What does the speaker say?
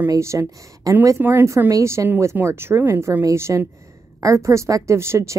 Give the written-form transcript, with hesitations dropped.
And with more information, with more true information, our perspective should change.